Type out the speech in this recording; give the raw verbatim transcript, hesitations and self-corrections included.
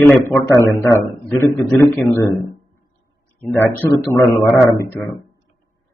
கீழே போட்டார்கள் என்றால் திடுக்கு திடுக்கு என்று இந்த அச்சுறுத்தும் உணர்வுகள் வர ஆரம்பித்துவிடும்.